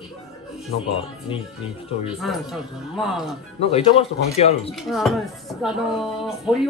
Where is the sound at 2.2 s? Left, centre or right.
Centre.